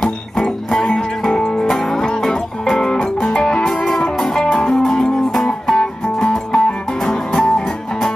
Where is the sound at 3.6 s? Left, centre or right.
Centre.